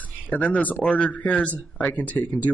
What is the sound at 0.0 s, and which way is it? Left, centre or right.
Speech, left.